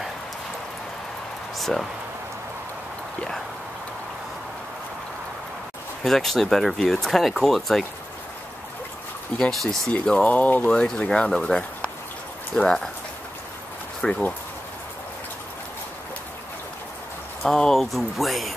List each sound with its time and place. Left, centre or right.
1.6 s speech: centre
6.0 s speech: centre
9.4 s speech: centre
9.9 s speech: centre
10.7 s speech: centre
14.0 s speech: centre
17.5 s speech: centre